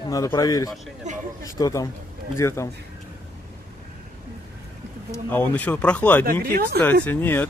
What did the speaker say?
Надо проверить, что там, где там. А он еще прохладненький, кстати. Нет.